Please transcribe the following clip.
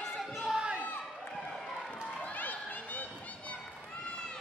Some noise!